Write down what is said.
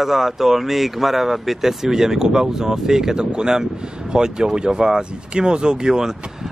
Ezáltal még merevebbé teszi, ugye amikor behúzom a féket, akkor nem hagyja, hogy a váz így kimozogjon.